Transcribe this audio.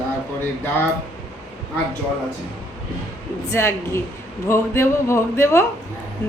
তারপরে ডাব আর জল আছে। যাক গিয়ে ভোগ দেবো, ভোগ দেবো। হ্যাঁ।